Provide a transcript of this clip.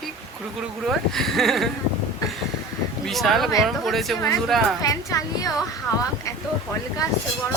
ঘুরু ঘুরু ঘুরু। বিশাল গরম পড়েছে বন্ধুরা। ফ্যান চালিয়েও হাওয়া এত হলকা আসছে গরম।